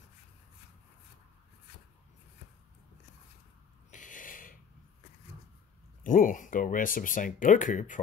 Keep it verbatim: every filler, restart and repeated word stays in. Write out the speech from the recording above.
Ooh, got a rare Super Saiyan Goku.